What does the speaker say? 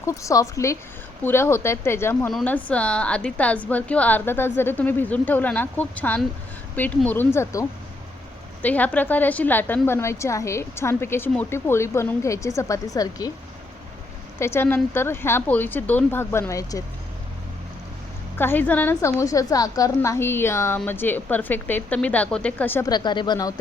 खूप सॉफ्टली पुऱ्या होत आहेत त्याच्या, म्हणूनच आधी तासभर किंवा अर्धा तास जरी तुम्ही भिजून ठेवला ना, खूप छान पीठ मुरून जातो. तर ह्या प्रकारे अशी लाटण बनवायची आहे. छानपैकी अशी मोठी पोळी बनवून घ्यायची चपातीसारखी. त्याच्यानंतर ह्या पोळीचे दोन भाग बनवायचे. काही जणांना समोशाचा आकार नाही म्हणजे परफेक्ट आहे, तर मी दाखवते कशा प्रकारे बनवते.